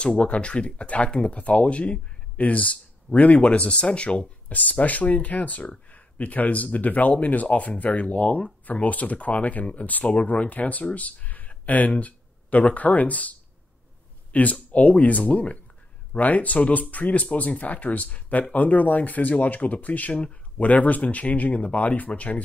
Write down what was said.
Work on treating, attacking the pathology is really what is essential, especially in cancer, because the development is often very long for most of the chronic and slower growing cancers, and the recurrence is always looming, right? So those predisposing factors, that underlying physiological depletion, whatever's been changing in the body from a Chinese